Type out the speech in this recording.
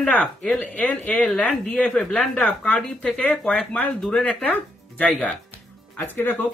Llandaff, LNA land DFF, Llandaff, Cardiff থেকে কয়েক mile দূরের একটা জায়গা। আজকে দেখো।